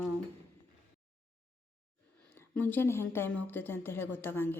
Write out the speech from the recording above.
ಮುಂಜಾನೆ ಹೆಂಗೆ ಟೈಮ್ ಹೋಗ್ತೈತೆ ಅಂತ ಹೇಳಿ ಗೊತ್ತಾಗಂಗಿಲ್ಲ.